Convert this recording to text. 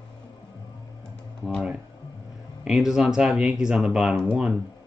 All right. Angels on top, Yankees on the bottom. 1,